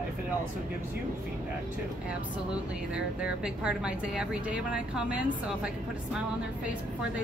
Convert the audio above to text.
It also gives you feedback too. Absolutely. They're a big part of my day every day when I come in, so if I can put a smile on their face before they